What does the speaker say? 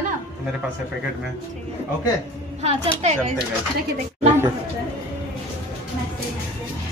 मेरे पास है पैकेट में। ओके हाँ चलते हैं। देखिए देखिए।